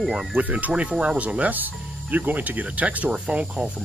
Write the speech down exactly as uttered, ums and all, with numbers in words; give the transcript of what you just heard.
Form within twenty-four hours or less, you're going to get a text or a phone call from